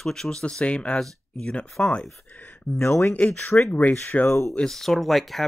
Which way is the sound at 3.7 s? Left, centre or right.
Left.